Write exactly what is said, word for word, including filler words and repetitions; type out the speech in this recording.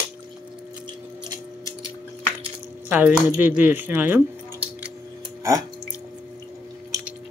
Tayo nabibihis ngayon. Ha?